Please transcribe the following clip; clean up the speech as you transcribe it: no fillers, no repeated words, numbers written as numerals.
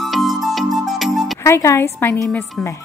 Hi guys, my name is Mehak.